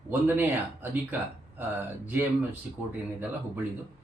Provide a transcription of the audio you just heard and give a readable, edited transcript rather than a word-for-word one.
ಒಂದನೆಯ ಅಧಿಕ JMFC court ಏನಿದೆಯಲ್ಲ ಹುಬ್ಬಳ್ಳಿದು.